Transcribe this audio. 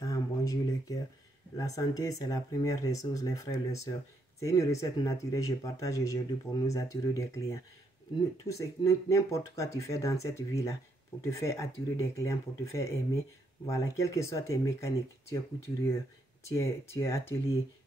Bonjour le cœur. La santé, c'est la première ressource, les frères, les sœurs. C'est une recette naturelle que je partage aujourd'hui pour nous attirer des clients. N'importe quoi tu fais dans cette vie-là, pour te faire attirer des clients, pour te faire aimer, voilà, quel que soit tes mécaniques, tu es couturier, tu es atelier.